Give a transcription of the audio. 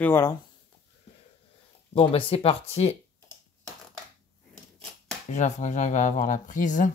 Et voilà. Bon, ben c'est parti. Déjà, il faudra que j'arrive à avoir la prise.